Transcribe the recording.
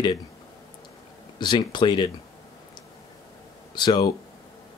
Zinc plated. So.